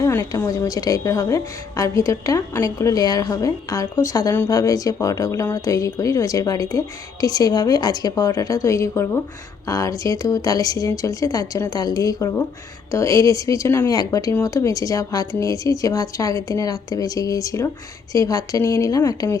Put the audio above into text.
অনেকটা মুচমুচে টাইপের হবে, আর ভিতরটা অনেকগুলো লেয়ার হবে। আর খুব সাধারণভাবে যে পরোটাগুলো আমরা তৈরি করি রোজের বাড়িতে, ঠিক সেইভাবে আজকে পরোটাটা তৈরি করব। আর যেহেতু তালের সিজন চলছে, তার জন্য তাল দিয়েই করব। তো এই রেসিপির জন্য আমি এক বাটির মতো বেঁচে যাওয়া ভাত নিয়েছি। যে ভাতটা আগের দিনে রাত্রে বেঁচে গিয়েছিল সেই ভাতটা নিয়ে নিলাম একটা।